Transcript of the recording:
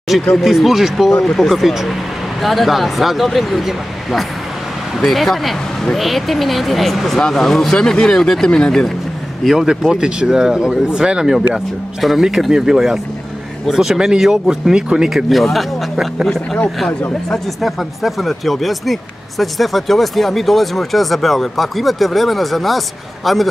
Ti služiš po kafiću. Da, sa dobrim ljudima. Da. Veka. Stefane, dete mi ne diraj. Da, u sve me diraj, u dete mi ne diraj. I ovde Potić sve nam je objasnio, što nam nikad nije bilo jasno. Slušaj, meni jogurt niko nikad nije odbio. Ništa, evo pazi ovo. Sad će Stefan da ti objasni, a mi dolazimo večeras za Beograd. Pa ako imate vremena za nas, ajmo da